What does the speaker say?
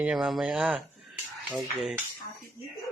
Niya mamaya ah. Okay.